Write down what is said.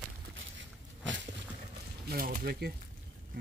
Mana Odil aka.